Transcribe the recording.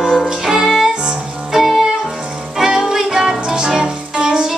Cares there, and we got to share. Yes, you